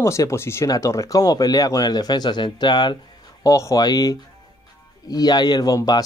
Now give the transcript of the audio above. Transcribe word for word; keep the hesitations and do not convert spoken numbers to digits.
Se posiciona Torres, cómo pelea con el defensa central. Ojo ahí. Y ahí el bombazo.